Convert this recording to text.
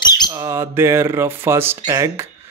Their first egg.